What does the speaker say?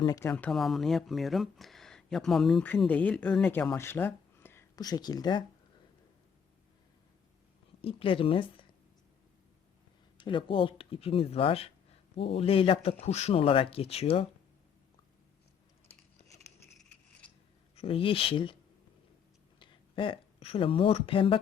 Örneklerin tamamını yapmıyorum. Yapmam mümkün değil. Örnek amaçlı bu şekilde iplerimiz, şöyle gold ipimiz var. Bu leylakta kurşun olarak geçiyor. Şöyle yeşil ve şöyle mor pembe.